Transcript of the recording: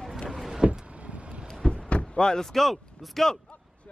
Right, let's go. Let's go.